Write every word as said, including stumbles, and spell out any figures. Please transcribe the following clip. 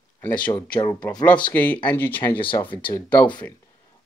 Unless you're Gerald Broflovski and you change yourself into a dolphin.